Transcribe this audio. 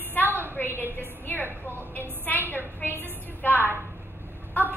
Celebrated this miracle and sang their praises to God. A